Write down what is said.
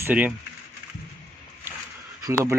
Göstereyim. Şurada.